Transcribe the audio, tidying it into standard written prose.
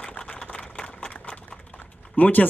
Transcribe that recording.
Muchas